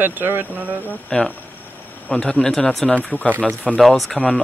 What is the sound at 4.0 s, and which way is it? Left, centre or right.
Speech, centre.